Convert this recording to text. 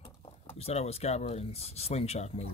We start out with Scabbard's Slingshock mode.